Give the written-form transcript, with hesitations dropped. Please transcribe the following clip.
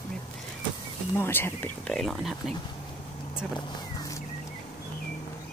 We might have a bit of a bee line happening. Let's have a look.